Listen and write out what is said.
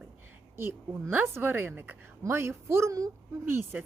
І у нас вареник має форму місяця.